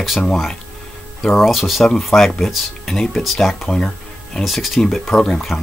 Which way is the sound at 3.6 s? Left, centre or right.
Centre.